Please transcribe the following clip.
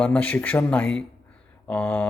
मुलांना शिक्षण नाही.